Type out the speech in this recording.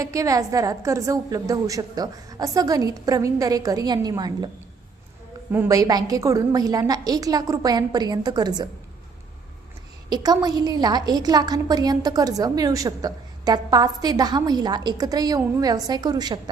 टक्के व्याजदरात कर्ज उपलब्ध होऊ शकतं, असं गणित प्रवीण दरेकर यांनी मांडलं. मुंबई बँकेकडून महिलांना 1 लाख रुपयांपर्यंत कर्ज. एका महिलेला 1 लाखांपर्यंत कर्ज मिळू शकतं. त्यात 5 ते 10 महिला एकत्र येऊन व्यवसाय करू शकतात.